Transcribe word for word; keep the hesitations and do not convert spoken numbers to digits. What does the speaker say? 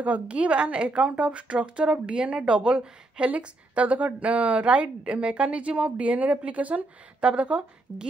ଦେଖ, give an account of structure of D N A double helix। ତାପରେ ଦେଖ, write mechanism of D N A replication। ତାପରେ ଦେଖ।